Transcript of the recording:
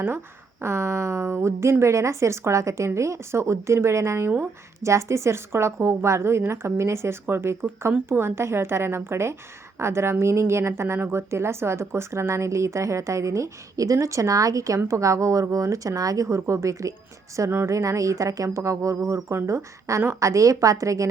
ನಾನು ಉದ್ದಿನ ಬೇಳೆನ ಸೇರಿಸ್ಕೊಳಕತ್ತೀನಿ ರೀ. ಸೊ ಉದ್ದಿನ ಬೇಳೆನ ನೀವು ಜಾಸ್ತಿ ಸೇರಿಸ್ಕೊಳಕ್ಕೆ ಹೋಗಬಾರ್ದು, ಇದನ್ನು ಕಮ್ಮಿನೇ ಸೇರಿಸ್ಕೊಳ್ಬೇಕು. ಕಂಪು ಅಂತ ಹೇಳ್ತಾರೆ ನಮ್ಮ ಕಡೆ, ಅದರ ಮೀನಿಂಗ್ ಏನಂತ ನನಗೆ ಗೊತ್ತಿಲ್ಲ. ಸೊ ಅದಕ್ಕೋಸ್ಕರ ನಾನಿಲ್ಲಿ ಈ ಥರ ಹೇಳ್ತಾ ಇದ್ದೀನಿ. ಇದನ್ನು ಚೆನ್ನಾಗಿ ಕೆಂಪಗಾಗೋವರೆಗೂ ಚೆನ್ನಾಗಿ ಹುರ್ಕೋಬೇಕ್ರಿ. ಸೊ ನೋಡಿರಿ, ನಾನು ಈ ಥರ ಕೆಂಪಗಾಗೋವರೆಗೂ ಹುರ್ಕೊಂಡು ನಾನು ಅದೇ ಪಾತ್ರೆಗೆ.